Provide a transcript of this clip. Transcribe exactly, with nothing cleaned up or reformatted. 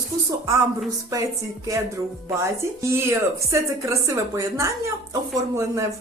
Мускусу, амбру, спецій, кедру в базі. І все це красиве поєднання оформлене в